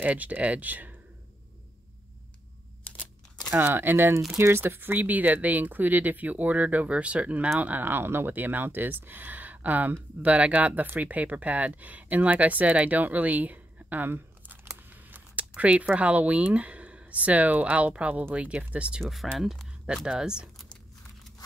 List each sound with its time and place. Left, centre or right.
0.0 s speech: right
3.5 s speech: right
15.5 s speech: centre
19.0 s speech: centre
20.1 s speech: centre